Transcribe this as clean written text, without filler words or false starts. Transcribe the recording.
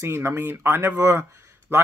I mean, I never like.